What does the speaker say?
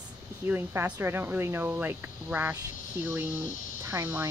Healing faster. I don't really know like rash healing timeline.